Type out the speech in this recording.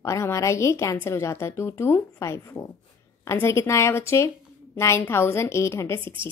और हमारा ये कैंसिल हो जाता है 2254। आंसर कितना आया बच्चे? 9860।